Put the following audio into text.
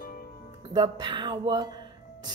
The power.